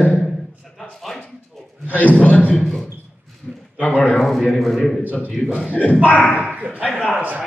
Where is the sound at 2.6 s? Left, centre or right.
Centre.